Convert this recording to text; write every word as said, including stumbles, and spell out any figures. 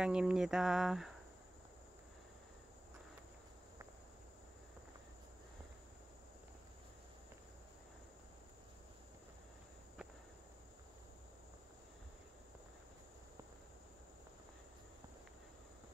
입니다.